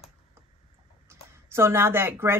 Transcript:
So now that